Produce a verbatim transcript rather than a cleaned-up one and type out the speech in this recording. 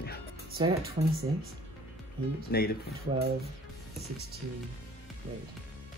So I got twenty-six, eight, Negative twelve, sixteen, wait.